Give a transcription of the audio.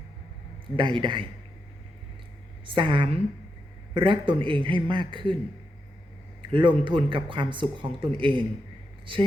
ใดๆ 3. รักตนเองให้มากขึ้น ลงทุนกับความสุขของตนเอง